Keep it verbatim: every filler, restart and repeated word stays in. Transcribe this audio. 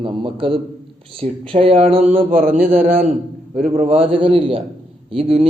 നമുക്കത് ശിക്ഷയാണെന്ന് പറഞ്ഞു തരാൻ ഒരു പ്രവാചകനില്ല. ഈ ദുനിയ.